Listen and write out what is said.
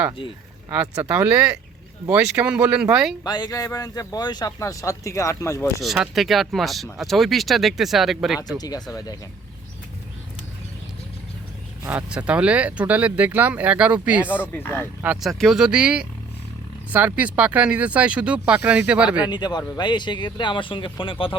জি। আচ্ছা, তাহলে বয়স কেমন বললেন ভাই? ভাই, এগুলা এবারে যে বয়স আপনার 7 থেকে 8 মাস বয়স হবে। 7 থেকে 8 মাস। 8 মাস। আচ্ছা, ওই পিসটা দেখতেছে আরেকবার একটু। আচ্ছা ঠিক আছে ভাই, দেখেন। আচ্ছা, তাহলে টোটালে দেখলাম 11 পিস। 11 পিস ভাই। আচ্ছা, কেউ যদি 4 পিস পাকড়া নিতে চায়, শুধু পাকড়া নিতে পারবে? পাকড়া নিতে পারবে ভাই, সেক্ষেত্রে আমার সঙ্গে ফোনে কথা।